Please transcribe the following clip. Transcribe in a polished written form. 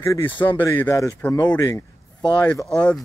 Going to be somebody that is promoting 5 of